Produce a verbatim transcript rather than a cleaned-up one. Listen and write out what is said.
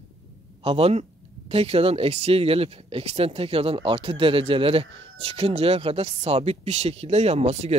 Havanın tekrardan eksiye gelip eksiden tekrardan artı derecelere çıkıncaya kadar sabit bir şekilde yanması gerekiyor.